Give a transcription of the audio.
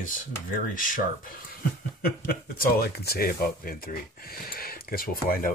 Is very sharp. That's all I can say about VIN3. Guess we'll find out.